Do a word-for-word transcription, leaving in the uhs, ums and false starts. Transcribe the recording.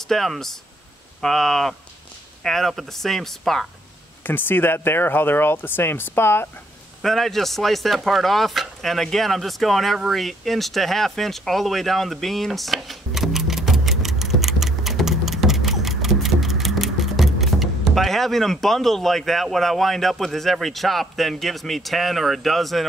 Stems uh, add up at the same spot. You can see that there, how they're all at the same spot. Then I just slice that part off, and again, I'm just going every inch to half inch all the way down the beans. By having them bundled like that, what I wind up with is every chop then gives me ten or a dozen.